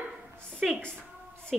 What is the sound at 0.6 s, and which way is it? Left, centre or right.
Speech, centre.